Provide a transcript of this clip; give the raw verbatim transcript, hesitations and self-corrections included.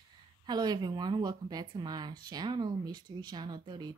Hello everyone, welcome back to my channel, Mystery Channel thirty.